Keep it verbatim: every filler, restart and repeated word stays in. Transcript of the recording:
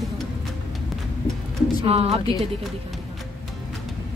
हाँ अब दिखे दिखे दिखा दिखा।